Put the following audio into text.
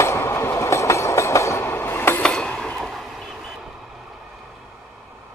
(no speech)